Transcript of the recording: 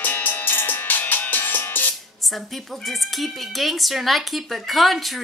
Some people just keep it gangster and I keep it country.